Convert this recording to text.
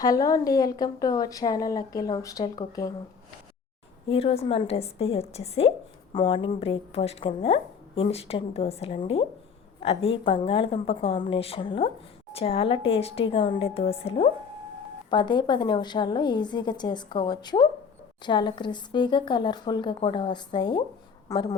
Hello అండి, welcome to our channel Akhil home style cooking. ఈరోజు మన రెసిపీ వచ్చేసి మార్నింగ్ బ్రేక్ఫాస్ట్ కింద ఇన్స్టెంట్ దోశలండి. అది బంగాళదుంప కాంబినేషన్లో చాలా టేస్టీగా ఉండే దోశలు 10 నిమిషాల్లో ఈజీగా చేసుకోవచ్చు. చాలా క్రిస్పీగా కలర్ఫుల్గా కూడా వస్తాయి. మరి.